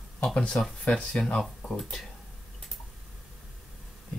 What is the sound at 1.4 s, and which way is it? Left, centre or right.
Speech, centre.